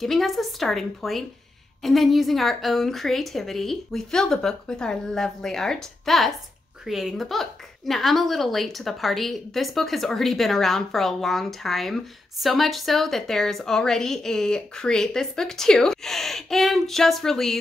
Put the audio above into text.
giving us a starting point, and then using our own creativity, we fill the book with our lovely art, thus creating the book. Now, I'm a little late to the party. This book has already been around for a long time, so much so that there's already a Create This Book 2 and just released.